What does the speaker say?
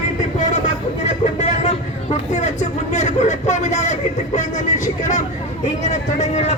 വീട്ടിൽ പോകണം, ആ കുഞ്ഞിനെ കൊണ്ടുവരണം, കുത്തിവെച്ച് കുഞ്ഞൊരു കുഴപ്പമില്ലാതെ വീട്ടിൽ പോയി അന്വേഷിക്കണം. ഇങ്ങനെ തുടങ്ങിയുള്ള.